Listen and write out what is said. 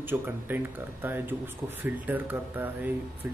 जो कंटेन करता है, जो उसको फिल्टर करता है।